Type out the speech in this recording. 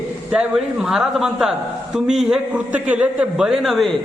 त्यावेळी महाराज म्हणतात, तुम्ही हे कृत्य केले ते बरे नव्हे.